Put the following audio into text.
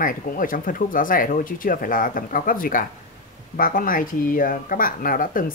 Này thì cũng ở trong phân khúc giá rẻ thôi chứ chưa phải là tầm cao cấp gì cả. Và con này thì các bạn nào đã từng